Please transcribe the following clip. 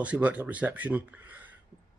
He worked at reception.